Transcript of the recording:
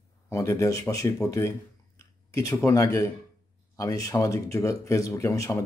আমাদের দেশবাসীর প্রতি কিছুক্ষণ আগে আমি সামাজিক ফেসবুক এবং সামাজিক।